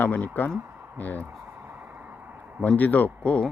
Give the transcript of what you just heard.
남으니까 예, 먼지도 없고.